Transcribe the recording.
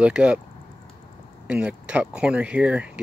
Look up in the top corner here,